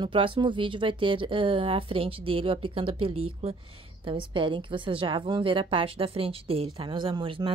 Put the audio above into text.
No próximo vídeo vai ter a frente dele, eu aplicando a película. Então, esperem que vocês já vão ver a parte da frente dele, tá, meus amores? Mas